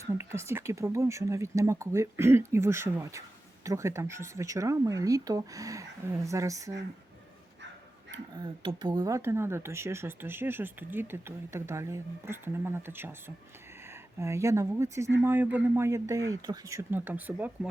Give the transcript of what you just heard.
Тут стільки проблем, що навіть нема коли і вишивати. Трохи там щось вечорами, літо. Зараз то поливати треба, то ще щось, то ще щось, то діти, то і так далі. Просто нема на те часу. Я на вулиці знімаю, бо немає де, і трохи чутно там собак.